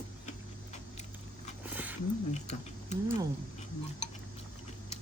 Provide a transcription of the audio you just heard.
맛있다.